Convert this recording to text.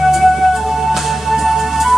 (no speech)